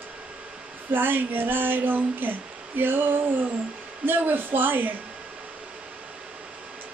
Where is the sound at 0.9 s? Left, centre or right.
Right.